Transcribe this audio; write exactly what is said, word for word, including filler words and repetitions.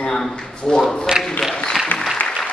Forum. Thank you guys.